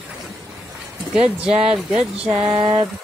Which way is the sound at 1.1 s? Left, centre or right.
Centre.